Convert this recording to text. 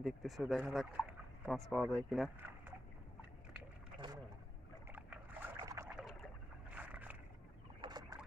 দেখতেছে, দেখা যাক মাছ পাওয়া যায় কিনা।